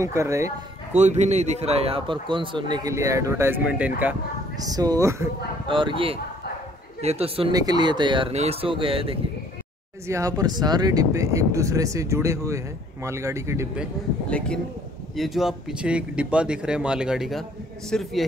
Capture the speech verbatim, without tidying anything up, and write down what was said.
कर रहे हैं, कोई भी नहीं दिख रहा है यहाँ पर, कौन सुनने के लिए एडवर्टाइजमेंट इनका। सो और ये ये तो सुनने के लिए तैयार नहीं, ये सो गया है। देखिए यहाँ पर सारे डिब्बे एक दूसरे से जुड़े हुए हैं, मालगाड़ी के डिब्बे, लेकिन ये जो आप पीछे एक डिब्बा दिख रहा है मालगाड़ी का, सिर्फ यही।